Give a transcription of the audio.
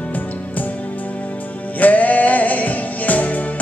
Yeah.